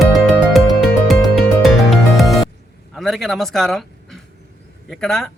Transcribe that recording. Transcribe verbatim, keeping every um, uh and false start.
అందరికీ నమస్కారం. ఇక్కడ.